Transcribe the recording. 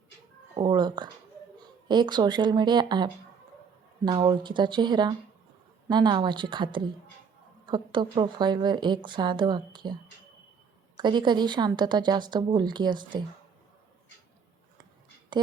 ओळख. एक social media app. ना ओळखीचा चेहरा, ना नावाची खात्री. फक्त प्रोफाईलवर एक साधं वाक्य. कधी कधी शांतता जास्त बोलकी असते. ते.